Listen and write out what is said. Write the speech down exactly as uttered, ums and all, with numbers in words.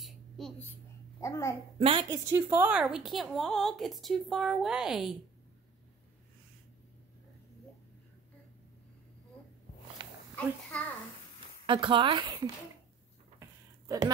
Come on. Mac, it's too far. We can't walk. It's too far away. A car. A car? But